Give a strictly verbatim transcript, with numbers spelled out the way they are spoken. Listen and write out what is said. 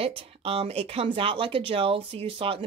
Um, it comes out like a gel, so you saw it in the